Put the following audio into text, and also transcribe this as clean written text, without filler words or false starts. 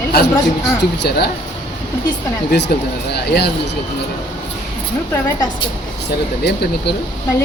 Hospital చూపించారా? ఇప్పుడు తీసుకున్నాను. మీరు తీసుకెళ్తున్నారా? ఏ హాస్పిటల్ తీసుకెళ్తున్నారు? Private hospital. సరే తల్లి, ఏం పేరు నీ పేరు? మళ్ళీ.